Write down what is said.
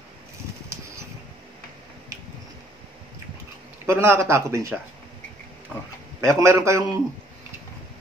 Pero nakakatakot din siya. Oh. Kaya kung meron kayong